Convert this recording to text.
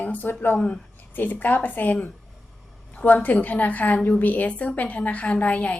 งก์ทรุดลง 49% รวมถึงธนาคารยูบีเอสซึ่งเป็นธนาคารรายใหญ่